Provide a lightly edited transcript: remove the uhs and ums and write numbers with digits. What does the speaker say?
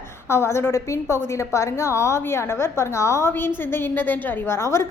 அதனோட பின்பகுதியில் பாருங்க, ஆவியானவர் பாருங்க, ஆவியின் சிந்தை இன்னதென்று அறிவார். அவருக்கு.